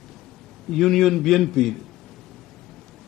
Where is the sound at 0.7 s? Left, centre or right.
Centre.